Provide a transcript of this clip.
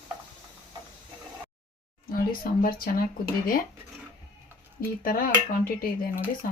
ನೋಡಿ, ಸಾಂಬಾರು ಚೆನ್ನಾಗಿ ಕುದ್ದಿದೆ. ಈ ಥರ ಕ್ವಾಂಟಿಟಿ ಇದೆ ನೋಡಿ.